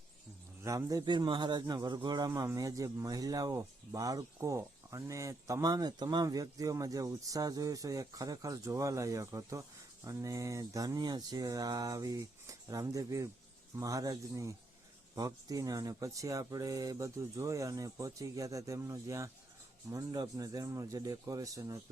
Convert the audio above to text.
રામદેવપીર મહારાજના વરઘોડામાં મેં જે મહિલાઓ, બાળકો અને તમામે તમામ વ્યક્તિઓમાં જે ઉત્સાહ જોયો છે એ ખરેખર જોવાલાયક હતો અને ધન્ય છે આવી રામદેવપીર મહારાજની ભક્તિને. અને પછી આપણે બધું જોઈ અને પહોંચી ગયા હતા તેમનું જ્યાં મંડપ ને તેમનું જે ડેકોરેશન હતું.